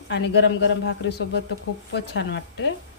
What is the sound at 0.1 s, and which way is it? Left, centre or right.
A woman's voice, left.